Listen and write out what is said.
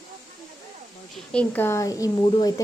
ఇంకా ఈ మూడు అయితే.